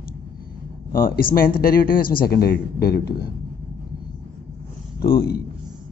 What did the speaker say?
इसमें nth derivative है, इसमें सेकंड डेरिवेटिव है। तो।